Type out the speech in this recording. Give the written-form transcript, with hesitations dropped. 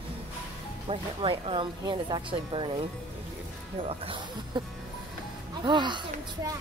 My hand is actually burning. Thank you. You're welcome. I found some trash.